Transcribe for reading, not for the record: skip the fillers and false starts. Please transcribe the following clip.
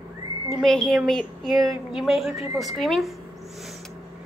You may hear me. You may hear people screaming.